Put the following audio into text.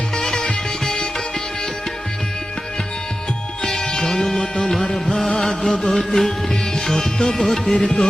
জন্ম তোমার ভাগবতী সত্যবতীর।